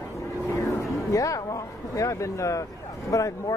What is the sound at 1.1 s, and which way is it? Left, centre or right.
A man's voice, left.